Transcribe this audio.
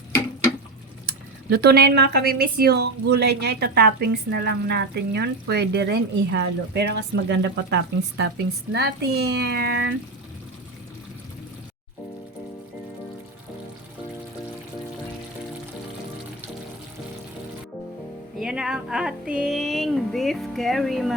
Luto na yun mga kamimis yung gulay niya. Itatoppings na lang natin yun. Pwede rin ihalo. Pero mas maganda pa toppings-toppings natin. Ayan na ang ating beef curry.